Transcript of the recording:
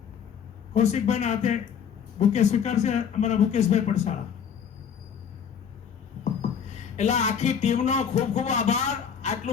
કૌશિકભાઈના હાથે બુકે સ્વીકારશે અમારા મુકેશભાઈ પડસાળા. એટલે આખી ટીમનો ખૂબ ખૂબ આભાર. આટલું.